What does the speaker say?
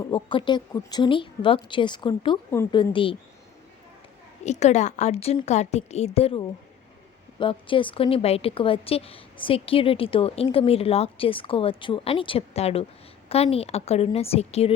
ఒక్కటే కూర్చొని వర్క్ చేసుకుంటూ ఉంటుంది. ఇక్కడ అర్జున్, కార్తిక్ ఇద్దరు వర్క్ చేసుకొని బయటకు వచ్చి సెక్యూరిటీతో ఇంకా మీరు లాక్ చేసుకోవచ్చు అని చెప్తాడు. కానీ అక్కడున్న సెక్యూరిటీ.